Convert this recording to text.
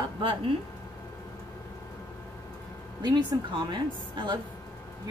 Up button. Leave me some comments. I love